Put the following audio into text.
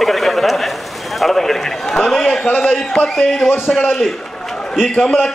ನಮಗೆ ಕಳೆದ 25 ವರ್ಷಗಳಲ್ಲಿ ಈ ಕಂಬಳ.